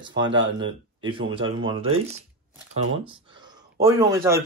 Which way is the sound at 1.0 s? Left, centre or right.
Centre.